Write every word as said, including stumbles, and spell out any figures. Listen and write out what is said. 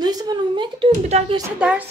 Neyse, ben uyumaya gidiyorum. Bir daha gelirse ders.